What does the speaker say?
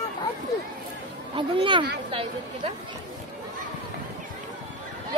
عدلناها. اطلعي كده.